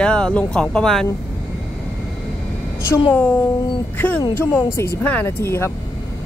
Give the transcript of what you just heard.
ลงของประมาณ ชั่วโมงครึ่งชั่วโมง 45 นาทีครับ